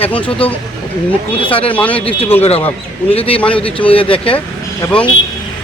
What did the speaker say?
এখন শুধু মুখ্যমন্ত্রী স্যারের মানবিক দৃষ্টিভঙ্গির অভাব। উনি যদি এই মানবিক দৃষ্টিভঙ্গি দেখে এবং